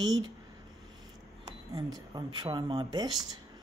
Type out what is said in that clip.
And I'm trying my best.